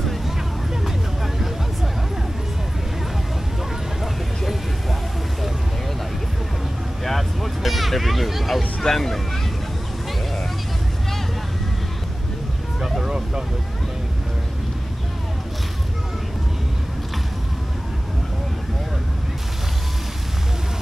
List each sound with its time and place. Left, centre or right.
0.8 s vehicle: centre
4.0 s vehicle: centre
7.1 s vehicle: centre
8.8 s speech: centre
13.0 s vehicle: right